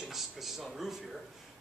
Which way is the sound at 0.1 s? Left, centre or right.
Centre.